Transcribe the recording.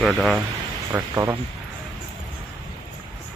Ada restoran.